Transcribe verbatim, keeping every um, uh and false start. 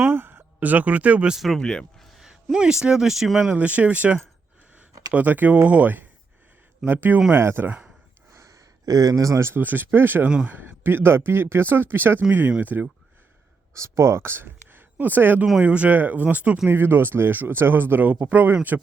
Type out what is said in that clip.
Закрутив без проблем. Ну і слідуючий в мене лишився отакий вогой на пів метра. Е, не знаю, що тут щось пише. А ну, пі, да, пі- п'ятсот п'ятдесят міліметрів. Спакс. Ну, це, я думаю, вже в наступний відос лишу. Цього здорово. Попробуємо, чи.